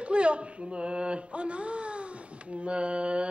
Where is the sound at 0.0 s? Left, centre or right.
Right.